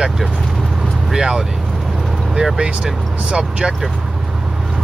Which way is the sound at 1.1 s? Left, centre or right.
Centre.